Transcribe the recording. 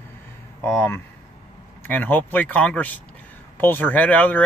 And hopefully Congress pulls their head out of their